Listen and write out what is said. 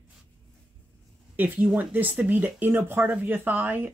If you want this to be the inner part of your thigh,